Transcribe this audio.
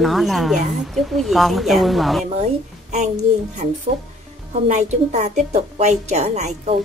Nó là chúc quý vị khán giả con tôi mà. một ngày mới an nhiên hạnh phúc. Hôm nay chúng ta tiếp tục quay trở lại câu.